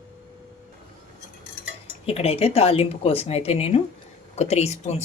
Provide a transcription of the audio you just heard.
ఇక్కడైతే తాలింపు కోసం అయితే నేను ఒక 3 స్పూన్స్.